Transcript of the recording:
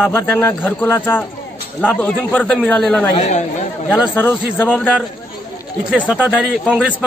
लाभार्थ्यांना घरकुलाचा लाभ अजूनपर्यंत मिळालेला नाही. याला सर्वस्वी जबाबदार इथले सत्ताधारी काँग्रेस.